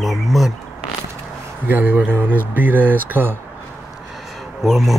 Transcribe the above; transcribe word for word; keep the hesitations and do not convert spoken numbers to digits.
My money. You got me working on this beat ass car. Where my